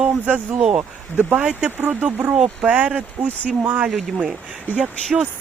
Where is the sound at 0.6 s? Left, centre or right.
Centre.